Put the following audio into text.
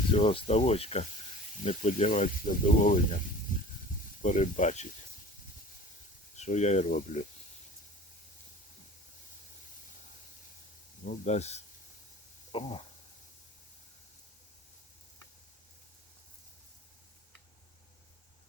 Цього ставочка не подівати задоволення порибачить. Що я й роблю. Ну, десь. О!